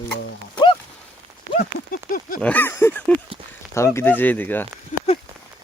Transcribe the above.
Tam gideceydik ha.